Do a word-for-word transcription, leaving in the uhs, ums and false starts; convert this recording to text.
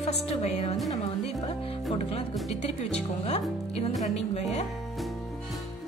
First ஒயரை வந்து நம்ம வந்து இப்போ போட்டுக்கலாம். அதுக்கு இப்படி திருப்பி வச்சுக்கோங்க. இது வந்து ரன்னிங் ஒயர்.